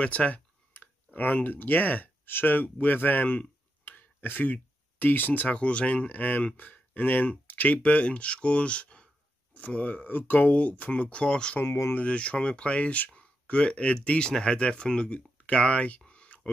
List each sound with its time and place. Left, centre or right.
0.0 s speech: left
0.7 s speech: left; by 11.5 s centre
11.6 s speech: left
11.9 s speech: left
13.2 s a sound: left
14.0 s speech: centre
16.1 s a sound: left